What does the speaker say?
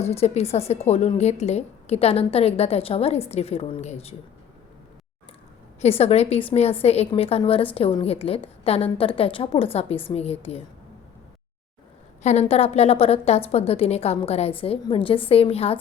बाजूचे पीस असे खोलून घेतले की त्यानंतर एकदा त्याच्यावर इस्त्री फिरवून घ्यायची. हे सगळे पीस मी असे एकमेकांवरच ठेवून घेतलेत. त्यानंतर त्याच्या पुढचा पीस मी घेते. ह्यानंतर आपल्याला परत त्याच पद्धतीने काम करायचं आहे, म्हणजे सेम ह्याच.